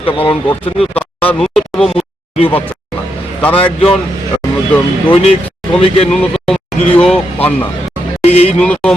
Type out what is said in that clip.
পালন করছেন, কিন্তু তারা ন্যূনতম মজুরিও পাচ্ছেন না। তারা একজন দৈনিক শ্রমিকের ন্যূনতম মজুরিও পান না। এই ন্যূনতম।